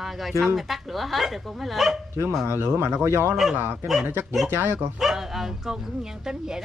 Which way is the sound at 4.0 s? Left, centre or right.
Right.